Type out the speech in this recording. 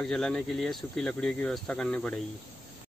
आग जलाने के लिए सूखी लकड़ियों की व्यवस्था करनी पड़ेगी।